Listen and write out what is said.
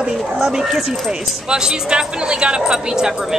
Lovey kissy face. Well, she's definitely got a puppy temperament.